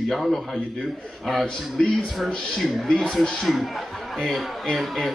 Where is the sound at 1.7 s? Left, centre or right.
Centre.